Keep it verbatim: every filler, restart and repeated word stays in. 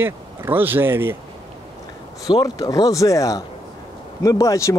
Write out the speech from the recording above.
Рожеві. Сорт Розеа. Ми бачимо.